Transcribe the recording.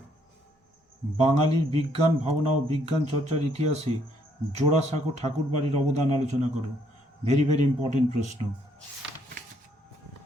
বাঙালির বিজ্ঞান ভাবনা ও বিজ্ঞান চর্চার ইতিহাসে জোড়াসাঁকো ঠাকুরবাড়ির অবদান আলোচনা করো। Very very important প্রশ্ন।